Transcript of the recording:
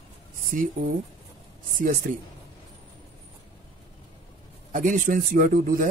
COCH3. Again students, you have to do the